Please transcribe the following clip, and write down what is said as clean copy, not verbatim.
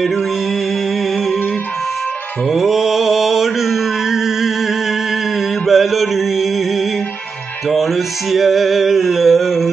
Nuit, oh nuit, belle nuit, dans le ciel.